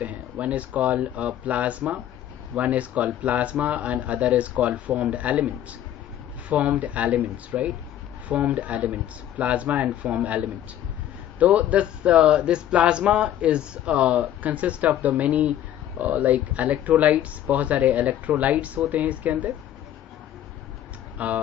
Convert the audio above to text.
हैं। One is called plasma, one is called plasma and other is called formed elements. Formed elements, right? Formed elements, plasma and formed elements. So this plasma is consist of the many like electrolytes. बहुत सारे electrolytes होते हैं इसके अंदर।